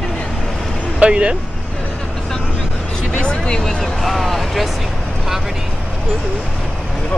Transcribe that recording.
Oh, you did? She basically was addressing poverty. Mm-hmm.